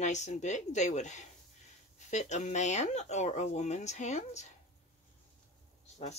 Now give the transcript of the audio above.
Nice and big. They would fit a man or a woman's hands. So that's